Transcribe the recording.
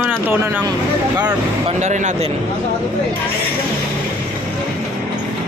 Ang tono ng carb, pandarin natin.